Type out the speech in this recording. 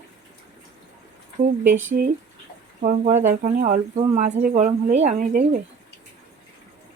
খুব বেশি গরম করার দরকার নেই, অল্প মাঝারি গরম হলেই আমি দেখবে।